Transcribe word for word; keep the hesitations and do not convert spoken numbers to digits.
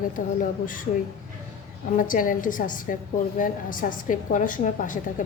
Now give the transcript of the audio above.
তাহলে অবশ্যই আমার চ্যানেলটি সাবস্ক্রাইব করবেন, আর সাবস্ক্রাইব করার সময় পাশে থাকা।